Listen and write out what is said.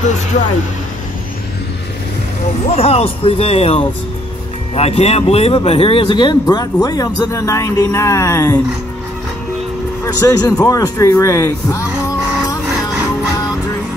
The stripe. Woodhouse prevails. I can't believe it, but here he is again, Brett Williams in the 99. Precision Forestry rig.